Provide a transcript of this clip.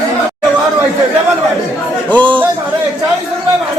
वाढवायचं, डबल वाढ. हो. 40 रुपये भाडं.